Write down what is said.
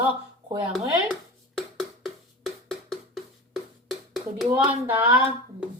고향을 그리워한다.